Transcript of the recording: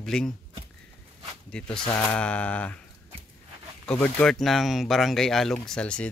Dribbling dito sa covered court ng Barangay Alog, Salcedo.